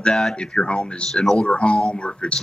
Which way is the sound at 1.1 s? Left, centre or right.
Centre.